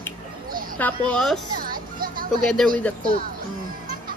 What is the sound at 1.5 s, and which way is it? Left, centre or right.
Music, right.